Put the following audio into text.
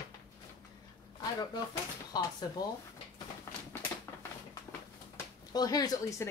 I don't know if that's possible. Well, here's at least an